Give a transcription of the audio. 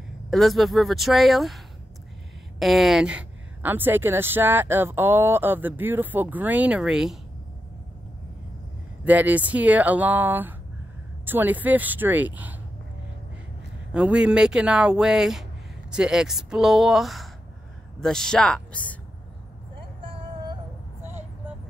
Elizabeth River Trail, and I'm taking a shot of all of the beautiful greenery that is here along 25th Street. And we're making our way to explore the shops.